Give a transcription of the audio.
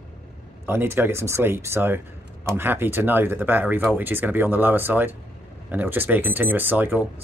I need to go get some sleep, so I'm happy to know that the battery voltage is going to be on the lower side and it'll just be a continuous cycle.